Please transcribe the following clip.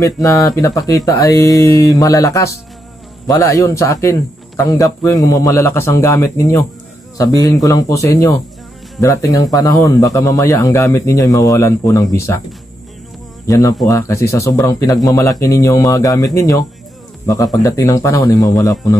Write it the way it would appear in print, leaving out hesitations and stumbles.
Na pinapakita ay malalakas. Wala yun sa akin. Tanggap ko yun kung malalakas ang gamit ninyo. Sabihin ko lang po sa inyo, darating ang panahon, baka mamaya ang gamit ninyo ay mawalan po ng bisa. Yan lang po ah, kasi sa sobrang pinagmamalaki ninyo ang mga gamit ninyo, baka pagdating ng panahon ay mawala po ng